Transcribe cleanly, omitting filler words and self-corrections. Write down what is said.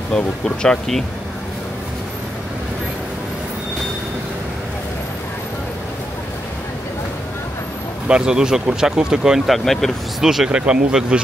Znowu kurczaki. Bardzo dużo kurczaków, tylko oni tak, najpierw z dużych reklamówek.